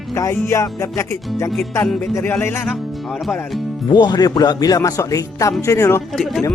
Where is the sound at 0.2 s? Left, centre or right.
Left.